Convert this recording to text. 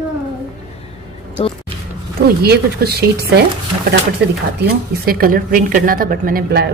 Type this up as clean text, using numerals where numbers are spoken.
तो ये कुछ कुछ शीट्स है, मैं फटाफट से दिखाती हूँ। इसे कलर प्रिंट करना था बट मैंने